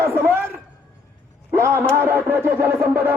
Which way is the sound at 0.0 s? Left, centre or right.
Right.